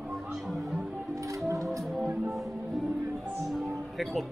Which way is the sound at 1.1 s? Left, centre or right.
Right.